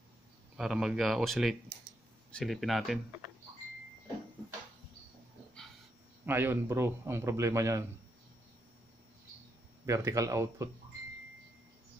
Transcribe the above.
Para mag-oscillate. Silipin natin. Ngayon bro, ang problema niyan, vertical output.